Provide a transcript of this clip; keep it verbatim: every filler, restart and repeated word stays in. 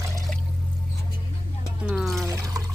నాలుగు.